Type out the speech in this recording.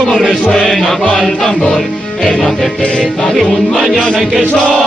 Como resuena cual tambor, es la certeza de un mañana en que el sol.